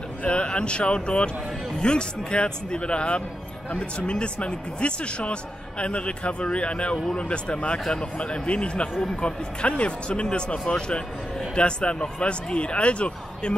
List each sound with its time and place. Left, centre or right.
0.2 s speech: left